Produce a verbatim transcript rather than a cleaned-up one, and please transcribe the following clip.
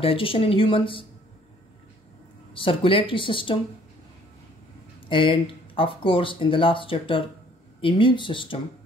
Digestion in humans, circulatory system, and of course in the last chapter, immune system.